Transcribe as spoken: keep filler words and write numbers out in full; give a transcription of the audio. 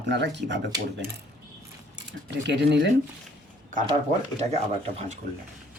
আপনারা কিভাবে করবেন। এটা কেটে নিলেন, কাটার পর এটাকে আবার একটা ভাঁজ করলেন।